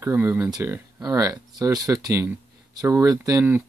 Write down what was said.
Micro movements here. Alright, so there's 15. So we're within